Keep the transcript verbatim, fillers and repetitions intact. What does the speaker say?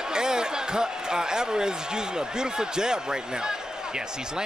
And uh, Alvarez is using a beautiful jab right now. Yes, he's landing.